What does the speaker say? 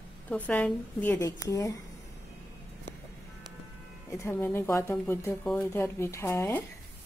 तो फ्रेंड ये देखिए, इधर मैंने गौतम बुद्ध को इधर बिठाया है।